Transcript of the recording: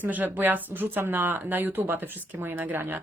Że, bo ja wrzucam na YouTube'a te wszystkie moje nagrania.